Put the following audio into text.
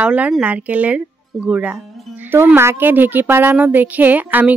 আর নারকেলের গুঁড়া। তো মাকে ঢেকি পাড়ানো দেখে আমি